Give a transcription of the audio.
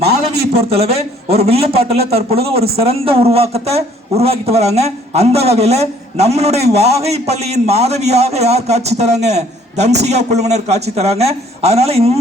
மாதவியை பொறுத்தளவு ஒரு வில்லுப்பாட்டுல தற்பொழுது ஒரு சிறந்த உருவாக்கத்தை உருவாக்கிட்டு வராங்க. அந்த வகையில நம்மளுடைய வாகை பள்ளியின் மாதவியாக யார் காட்சி தராங்க? தன்சிகா குழுவினர் காட்சி தராங்க. அதனால இந்த